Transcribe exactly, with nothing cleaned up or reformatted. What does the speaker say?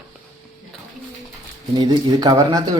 പിന്നെ ഇത് ഇത് കവറിനകത്ത്.